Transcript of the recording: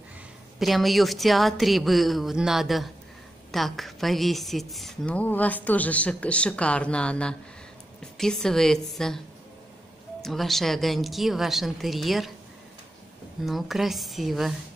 Прям ее в театре бы надо так повесить. Ну, у вас тоже шикарно она вписывается. Ваши огоньки, ваш интерьер. Ну, красиво.